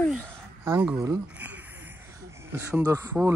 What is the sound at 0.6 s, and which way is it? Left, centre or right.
Speech, centre.